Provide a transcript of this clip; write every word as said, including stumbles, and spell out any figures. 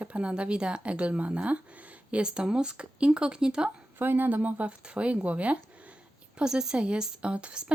Pana Dawida Eaglemana. Jest to Mózg Incognito, Wojna domowa w Twojej głowie. I pozycja jest od wspaniałego.